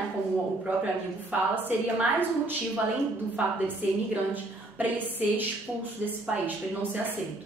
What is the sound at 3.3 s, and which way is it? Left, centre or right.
A woman's voice, right.